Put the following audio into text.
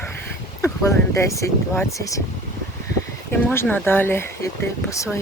Ну, хвилин 10-20. І можна далі йти по своїй.